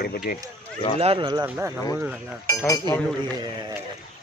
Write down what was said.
எல்லாரும் நல்லா இருந்தால் நம்மளும் நல்லா இருக்கும். என்னுடைய.